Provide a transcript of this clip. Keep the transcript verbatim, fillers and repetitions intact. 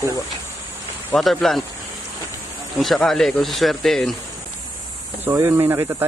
Water plant. Kung sakali, kung suswertein. So ayun, may nakita tayo.